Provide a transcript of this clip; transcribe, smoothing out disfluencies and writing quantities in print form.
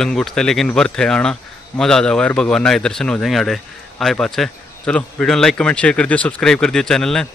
उठता है, लेकिन वर्थ है आना, मज़ा आ जाएगा यार, भगवान के दर्शन हो जाएंगे अड़े आए पाछे। चलो video like comment share कर दियो, सब्सक्राइब कर दियो चैनल ने।